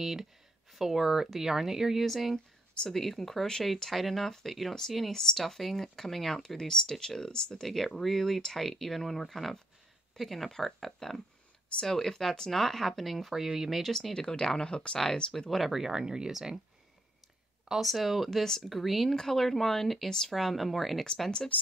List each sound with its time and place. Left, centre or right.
0.0 s speech: centre
2.3 s a sound: left
2.9 s speech: centre
7.6 s speech: centre
13.3 s speech: centre
14.1 s speech: left
15.3 s speech: centre
15.6 s speech: centre
17.8 s speech: centre
20.3 s speech: centre
21.0 s speech: centre